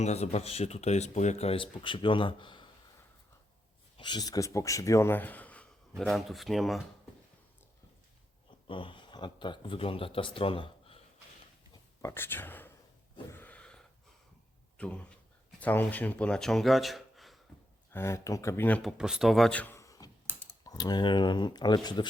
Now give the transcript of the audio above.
Zobaczcie, tutaj jest powieka, jest pokrzywiona. Wszystko jest pokrzywione. Rantów nie ma. O, a tak wygląda ta strona. Patrzcie. Tu całą musimy ponaciągać. Tą kabinę poprostować. Ale przede